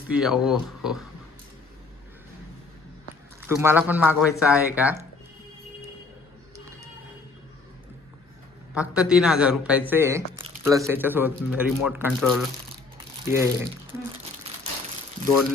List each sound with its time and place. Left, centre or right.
0.1 s speech: centre
3.4 s speech: centre
8.7 s speech: centre
14.2 s crumpling: centre